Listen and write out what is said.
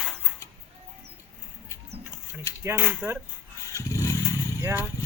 आणि त्यानंतर या.